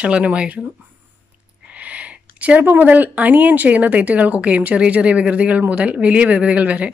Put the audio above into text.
വഷളനുമായിരുന്നു. ചെറുപ്പം മുതൽ അനിയൻ ചെയ്യുന്ന തെറ്റുകൾക്കൊക്കെയും ചെറിയ ചെറിയ വികൃതികൾ മുതൽ വലിയ വികൃതികൾ വരെ.